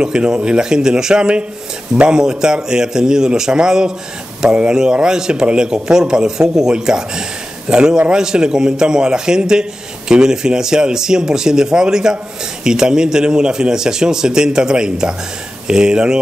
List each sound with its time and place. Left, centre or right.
0.0 s a man's voice: centre